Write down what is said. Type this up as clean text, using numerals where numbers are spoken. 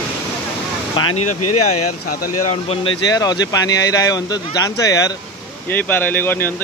पानी त फेरि आयो यार, छाता लिएर आउनु पर्ने रहेछ यार। अझै पानी आइरह्यो भने त जान्छ यार, यही पाराले गर्ने हो भने त।